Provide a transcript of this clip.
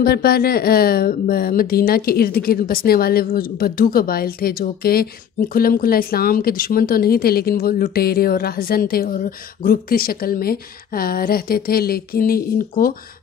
Number पर Medina के इर्द गिर्द बसने वाले वो बद्दू कबाइल थे, जो कि खुल्लम खुल्ला इस्लाम के दुश्मन तो नहीं थे, लेकिन वो लुटेरे और राहज़न थे और ग्रुप की शक्ल में रहते थे। लेकिन इनको